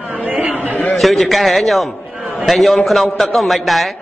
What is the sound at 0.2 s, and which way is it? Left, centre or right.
Chatter, right.